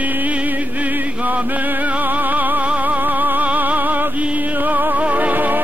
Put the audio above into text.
Y dígame adiós.